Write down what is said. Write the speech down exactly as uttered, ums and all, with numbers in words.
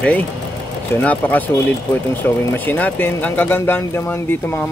Okay? So napakasulit po itong sewing machine natin. Ang kagandahan naman dito mga